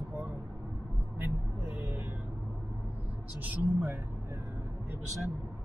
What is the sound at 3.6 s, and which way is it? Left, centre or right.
Speech, right.